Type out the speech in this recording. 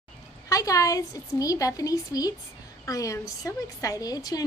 Hi guys, it's me, Bethany Sweets. I am so excited to